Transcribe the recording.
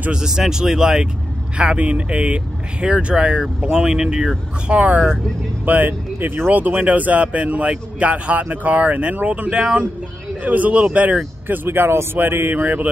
Which was essentially like having a hairdryer blowing into your car, but if you rolled the windows up and like got hot in the car and then rolled them down, it was a little better because we got all sweaty and we were able